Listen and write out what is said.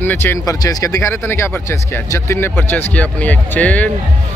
ने chain purchase किया, दिखा रहे तूने क्या परचेज किया? जतिन ने परचेज किया अपनी एक चेन।